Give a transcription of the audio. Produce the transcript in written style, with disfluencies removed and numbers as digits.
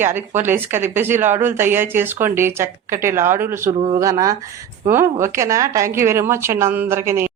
యాలకులు వేసి కలిపేసి లాడూలు తయారు చేసుకోండి. చక్కటి లాడూలు సులువుగానా. ఓకేనా? Thank you very much అండి అందరికీ.